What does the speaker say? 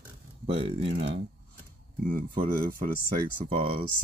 But you know, for the sakes of all.